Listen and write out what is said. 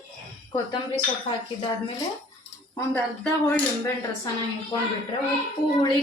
ಕೊತ್ತಂಬರಿ ಸೊಪ್ಪು ಹಾಕಿದ್ದಾದಮೇಲೆ ಒಂದು ಅರ್ಧ ಹೋಳು ಲಿಂಬೆಹಣ್ಣು ರಸನ ಹಿಂಡ್ಕೊಂಡ್ಬಿಟ್ರೆ ಉಪ್ಪು ಹುಳಿ.